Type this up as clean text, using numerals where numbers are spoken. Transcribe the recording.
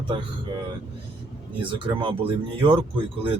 І, зокрема, були в Нью-Йорку, і коли